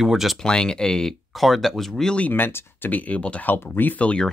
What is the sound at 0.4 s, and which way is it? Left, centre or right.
Speech, centre.